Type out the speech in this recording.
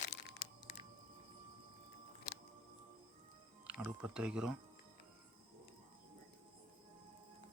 அடுப்பு பற்ற வைக்கிறோம்.